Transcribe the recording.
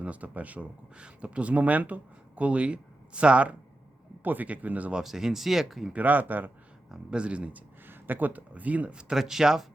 91 року. Тобто з моменту, коли цар, пофіг, як він називався, генсек, імператор, там, без різниці. Так от, він втрачав.